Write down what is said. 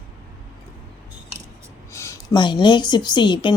หมายเลข 14 เป็น